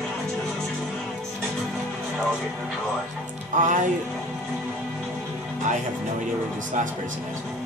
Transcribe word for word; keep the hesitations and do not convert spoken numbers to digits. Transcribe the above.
Target neutralized. I... I have no idea where this last person is.